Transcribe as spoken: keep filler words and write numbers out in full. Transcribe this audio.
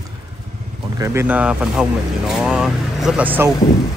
Còn cái bên phần hông này thì nó rất là sâu.